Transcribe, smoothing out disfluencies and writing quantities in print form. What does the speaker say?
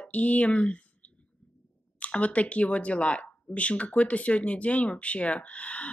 И вот такие вот дела. В общем, какой-то сегодня день вообще.